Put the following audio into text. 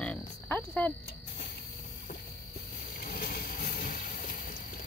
I just had.